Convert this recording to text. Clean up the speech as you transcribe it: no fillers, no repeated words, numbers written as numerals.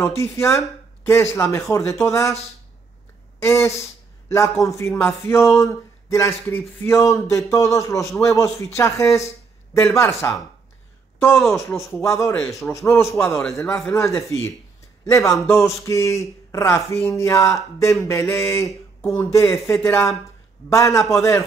Noticia, que es la mejor de todas, es la confirmación de la inscripción de todos los nuevos fichajes del Barça. Todos los jugadores, los nuevos jugadores del Barcelona, es decir, Lewandowski, Raphinha, Dembélé, Koundé, etcétera, van a poder